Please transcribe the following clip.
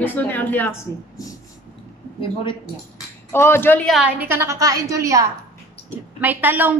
Gusto ni Aliasi. Favorite niya. Oh, Julia, hindi ka nakakain, Julia. May talong.